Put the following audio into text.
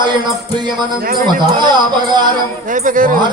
പ്രിയമനന്തമതാപകാരം.